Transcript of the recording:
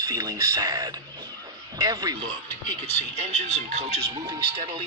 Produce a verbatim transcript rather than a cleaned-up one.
Feeling sad. Every looked, he could see engines and coaches moving steadily.